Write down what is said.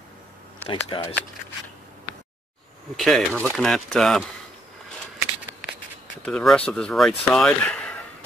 Thanks, guys. Okay, we're looking at the rest of this right side.